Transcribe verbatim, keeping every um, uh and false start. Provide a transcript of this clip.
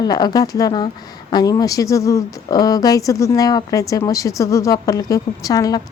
घातलं ना आणि म्हशीचं दूध, गाईचं दूध नाही वापरायचं आहे, म्हशीचं दूध वापरलं की खूप छान लागतं.